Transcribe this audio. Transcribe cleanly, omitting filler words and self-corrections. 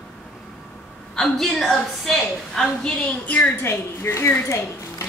I'm getting upset. I'm getting irritated. You're irritating me.